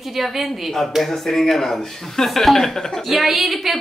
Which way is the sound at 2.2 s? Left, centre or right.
Centre.